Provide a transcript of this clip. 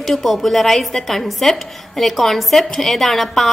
To popularise the concept, അല്ലെ, concept ഏതാണ്?